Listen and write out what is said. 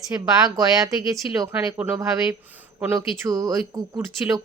বা গয়াতে গেছিলো, ওখানে কোনোভাবে কোনো কিছু ওই কুকুর ছিল।